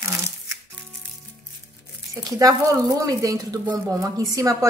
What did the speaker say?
Ó. Esse aqui dá volume dentro do bombom. Aqui em cima pode